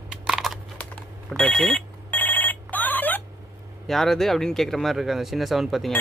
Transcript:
போட்டாச்சு. யாரது அப்படின்னு கேட்குற மாதிரி இருக்குது அந்த சின்ன சவுண்ட் பார்த்தீங்க.